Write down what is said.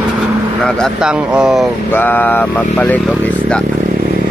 Nagatang og magpalit og isda.